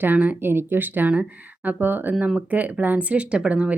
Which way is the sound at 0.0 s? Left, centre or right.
Right.